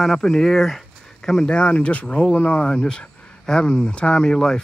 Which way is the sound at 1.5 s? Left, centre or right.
Left.